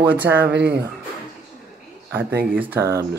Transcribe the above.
What time it is? I think it's time to